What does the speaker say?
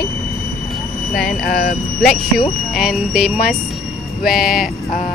Then a black shoe, and they must wear.